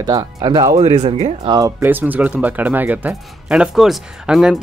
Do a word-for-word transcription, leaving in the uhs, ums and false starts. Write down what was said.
ಆಯಿತಾ? ಅಂದರೆ ಆ ಒಂದು ರೀಸನ್ಗೆ ಪ್ಲೇಸ್ಮೆಂಟ್ಸ್ಗಳು ತುಂಬ ಕಡಿಮೆ ಆಗುತ್ತೆ. And of course ಹಂಗಂತ.